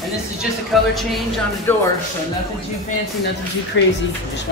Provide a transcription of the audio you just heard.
And this is just a color change on the door, so nothing too fancy, nothing too crazy. Just